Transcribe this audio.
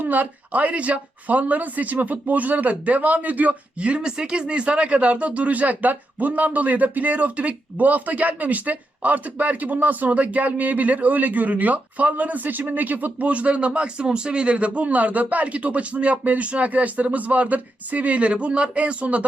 Bunlar. Ayrıca fanların seçimi futbolcuları da devam ediyor. 28 Nisan'a kadar da duracaklar. Bundan dolayı da Player of the Week bu hafta gelmemişti. Artık belki bundan sonra da gelmeyebilir. Öyle görünüyor. Fanların seçimindeki futbolcuların da maksimum seviyeleri de bunlar da. Belki top açılımı yapmaya düşünen arkadaşlarımız vardır. Seviyeleri bunlar. En sonunda.